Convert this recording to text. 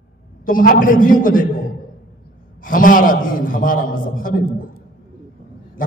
तुम अपने दीन को देखो, हमारा दीन, हमारा मजहब हमें।